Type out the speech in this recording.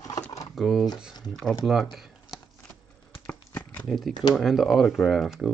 Gold, Oblak, Atletico, and the autograph. Go.